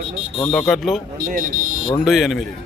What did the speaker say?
21 28. 28.